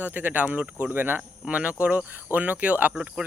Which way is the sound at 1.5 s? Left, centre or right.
Right.